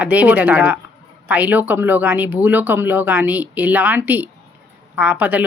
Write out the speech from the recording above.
అదేవిధంగా పైలోకంలో కానీ భూలోకంలో కానీ ఎలాంటి ఆపదలు.